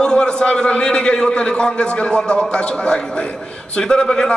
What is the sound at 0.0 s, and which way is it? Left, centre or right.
A man's voice, centre.